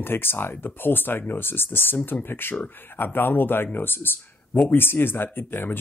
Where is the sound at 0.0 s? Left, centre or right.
Left.